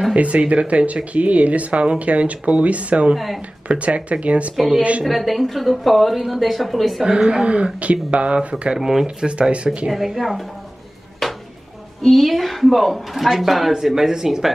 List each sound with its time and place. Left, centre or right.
0.1 s speech: right
3.2 s speech: centre
3.6 s speech: right
5.0 s speech: centre
7.1 s speech: right
7.4 s speech: right
8.7 s a woman's voice: centre
9.0 s speech: right
9.8 s a woman's voice: centre
11.2 s a sound: centre
12.2 s a woman's voice: centre